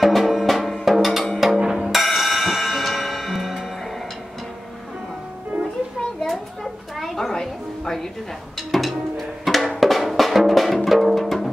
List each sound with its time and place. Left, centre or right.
0.0 s music: centre
0.8 s drum: centre
1.8 s music: centre
6.2 s music: centre
8.5 s drum: centre
10.9 s music: centre